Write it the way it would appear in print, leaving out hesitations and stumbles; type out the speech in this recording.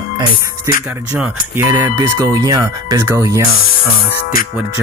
Hey, stick got a jump. Yeah, that bitch go young. Bitch go young. Stick with a jump.